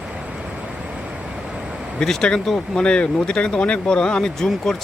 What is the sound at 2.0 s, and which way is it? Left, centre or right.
Speech, centre.